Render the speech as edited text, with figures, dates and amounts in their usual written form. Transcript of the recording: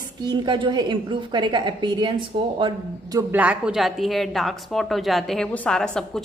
Skin का जो है इम्प्रूव करेगा अपीयरेंस को, और जो ब्लैक हो जाती है, डार्क स्पॉट हो जाते हैं, वो सारा सब कुछ।